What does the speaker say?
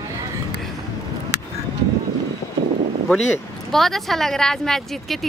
बोलिए। बहुत अच्छा लग रहा है आज मैच जीत के।